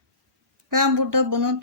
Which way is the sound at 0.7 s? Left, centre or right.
Right.